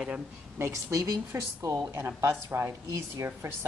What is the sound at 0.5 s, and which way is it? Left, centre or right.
Speech, right.